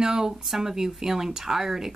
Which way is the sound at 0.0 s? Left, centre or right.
Centre.